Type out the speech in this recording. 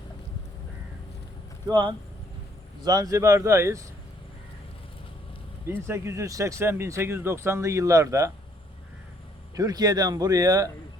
Şu an Zanzibar'dayız. 1880-1890'lı yıllarda Türkiye'den buraya